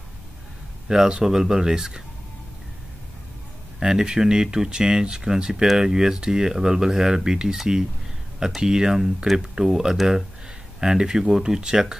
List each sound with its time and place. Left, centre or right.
0.8 s speech: centre
3.8 s speech: centre
8.5 s speech: centre